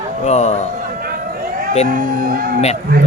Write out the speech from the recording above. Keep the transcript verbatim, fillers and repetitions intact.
ก็ เป็น แมตช์